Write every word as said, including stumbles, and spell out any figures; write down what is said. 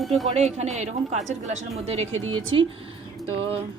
করে এখানে এরকম কাচের গ্লাসের মধ্যে রেখে দিয়েছি। তো।